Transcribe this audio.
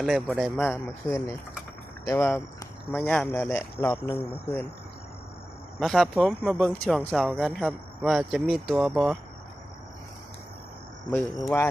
เลยบ่ได้มาเมื่อคืนนี้ แต่ว่ามายามแล้วแหละรอบหนึ่งเมื่อคืน มาครับผม มาเบิ่งช่วงเช้ากันครับ ว่าจะมีตัวบ่ มื้อวาน